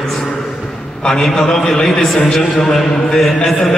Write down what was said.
Panie I panowie, ladies and gentlemen, the FMA.